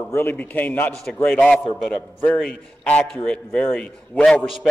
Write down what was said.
Really became not just a great author, but a very accurate, very well-respected.